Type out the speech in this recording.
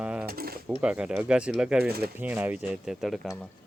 ભૂકા કાઢે. અગાસી લગાવી એટલે ફીણ આવી જાય તે તડકામાં.